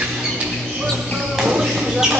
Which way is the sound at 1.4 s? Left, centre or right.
Centre.